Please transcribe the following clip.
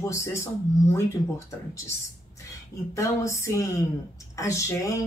Vocês são muito importantes. Então, assim, a gente.